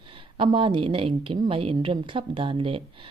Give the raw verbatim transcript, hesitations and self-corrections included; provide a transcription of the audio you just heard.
Ama nihna engkim mai inrem thlap dan leh.